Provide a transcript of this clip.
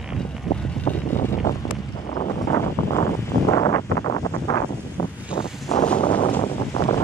(no speech)